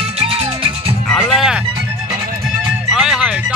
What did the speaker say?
હાલે. હાય હાય.